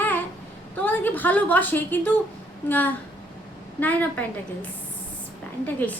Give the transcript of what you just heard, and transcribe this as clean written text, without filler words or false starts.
হ্যাঁ, তোমাদেরকে ভালোবাসে, কিন্তু nine of pentacles.